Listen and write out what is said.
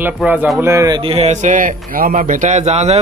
পুৰা যাবলৈ ৰেডি হৈ আছে। আমাৰ বেটাই যাওঁ যাওঁ।